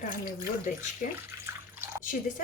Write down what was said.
Грамів водички, 60.